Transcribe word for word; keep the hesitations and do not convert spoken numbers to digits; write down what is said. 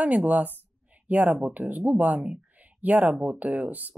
Глаз, я работаю с губами, я работаю с